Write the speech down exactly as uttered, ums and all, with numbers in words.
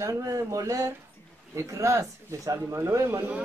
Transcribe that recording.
Zany hoe molaire, écrase, le zany manao hoe manao.